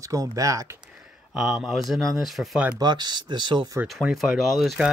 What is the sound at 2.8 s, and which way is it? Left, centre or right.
Speech, right.